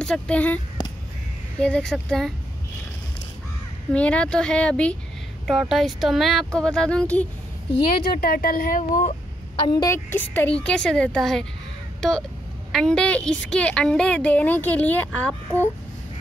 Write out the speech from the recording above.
सकते हैं, ये देख सकते हैं, मेरा तो है अभी टॉर्टोइस। तो मैं आपको बता दूं कि ये जो टर्टल है वो अंडे किस तरीके से देता है। तो अंडे, इसके अंडे देने के लिए आपको